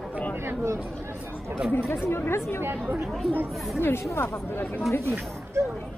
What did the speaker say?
Grazie signor, grazie signor. Signore, ci va a fare.